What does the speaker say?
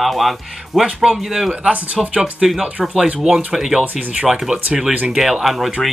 And West Brom, you know, that's a tough job to do, not to replace one 20-goal season striker, but two losing Gayle and Rodriguez.